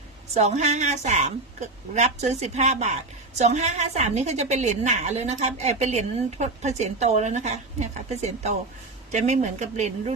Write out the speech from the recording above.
2553รับซื้อ15 บาท 2553นี่ก็จะเป็นเหรียญหนาเลยนะคะเออเป็นเหรียญพระเศียรโตแล้วนะคะเนี่ยค่ะพระเศียรโตจะไม่เหมือนกับเหรียญรุ่น